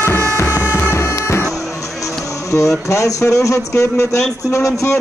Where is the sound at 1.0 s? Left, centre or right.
Left.